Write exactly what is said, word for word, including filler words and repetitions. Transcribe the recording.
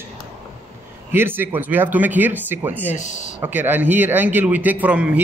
Here sequence. We have to make here sequence. Yes. Okay, and here angle we take from here.